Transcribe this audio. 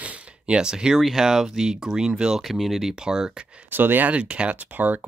Yeah, so here we have the Greenville Community Park. So they added Cats Park.